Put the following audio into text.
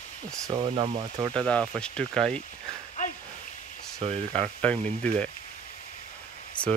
So ನಮ್ಮ ತೋಟದ first ಕಾಯಿ. ಸೊ ಇದು ಕರೆಕ್ಟಾಗಿ ನಿಂತಿದೆ. ಸೊ.